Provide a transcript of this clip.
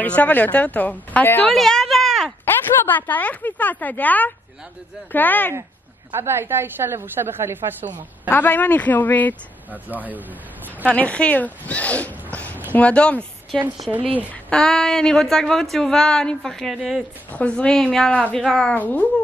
מרגישה אבל יותר טוב. עשו לי אבא! איך לא באת? איך פספסת את זה, אה? צילמת את זה? כן. אבא, הייתה אישה לבושה בחליפה סומו. אבא, אם אני חיובית? את לא חיובית. אני חיר. הוא אדום, מסכן שלי. איי, אני רוצה כבר תשובה, אני מפחדת. חוזרים, יאללה, אווירה.